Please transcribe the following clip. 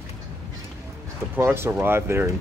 The products arrive there in